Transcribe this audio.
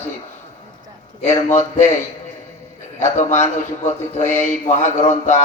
এর মধ্যেই এত মানুষ উপস্থিত হয়ে এই মহাগ্রন্থ।